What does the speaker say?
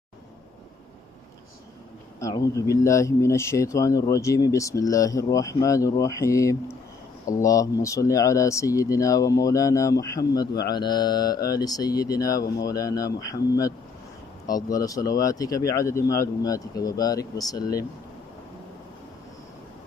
أعوذ بالله من الشيطان الرجيم. بسم الله الرحمن الرحيم. اللهم صل على سيدنا ومولانا محمد وعلى آل سيدنا ومولانا محمد، أفضل صلواتك بعدد معلوماتك وبارك وسلم.